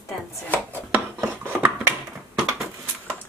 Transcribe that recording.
Консистенцию.